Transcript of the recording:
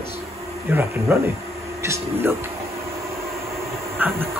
You're up and running. Just look at the